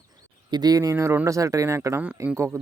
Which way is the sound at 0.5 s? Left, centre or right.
Right.